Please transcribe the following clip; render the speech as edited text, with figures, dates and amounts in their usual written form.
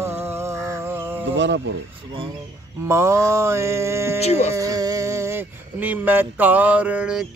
دوبارہ پڑھو۔ ماں اے نی میں کارن۔